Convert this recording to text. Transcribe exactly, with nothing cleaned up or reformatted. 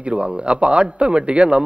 வாங்க. அப்போ ஆட்டோமேட்டிக்காக நம்ம.